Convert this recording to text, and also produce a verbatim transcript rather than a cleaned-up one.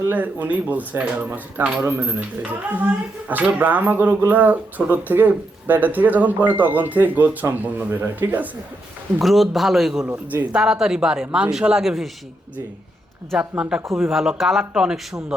আসলে উনি বলছে এগারো মাস, এটা আমারও মেনে নিতে হয়েছে। আসলে ব্রাহ্মা গরুগুলা ছোট থেকে পেটে থেকে যখন পড়ে তখন থেকে গোদ সম্পূর্ণ বের হয়, ঠিক আছে। গ্রোথ ভালো এগুলোর, জি। তাড়াতাড়ি বাড়ে, মাংস লাগে বেশি। জি। জাতমানটা খুবই ভালো, কালারটা অনেক সুন্দর।